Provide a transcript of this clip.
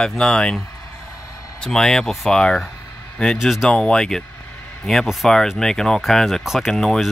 9 to my amplifier, and it just don't like it. The amplifier is making all kinds of clicking noises.